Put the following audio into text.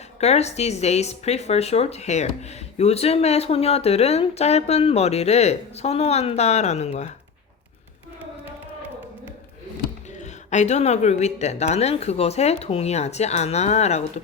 Girls these days prefer short hair. 요즘의 소녀들은 짧은 머리를 선호한다라는 거야. I don't agree with that. 나는 그것에 동의하지 않아 라고 또.